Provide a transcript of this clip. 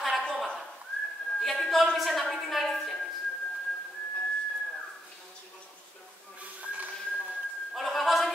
Χαρακόμματα, γιατί τόλμησε να πει την αλήθεια της. Ο λοχαγός δεν